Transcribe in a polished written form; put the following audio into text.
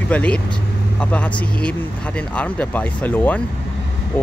Überlebt, aber hat den Arm dabei verloren.